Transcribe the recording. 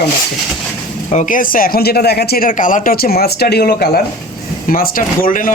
আছে। ওকে, সো এখন যেটা দেখাচ্ছি, এটার কালারটা হচ্ছে mustard yellow colour, mustard golden.